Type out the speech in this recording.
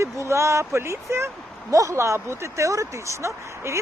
Була поліція, могла бути теоретично, і він.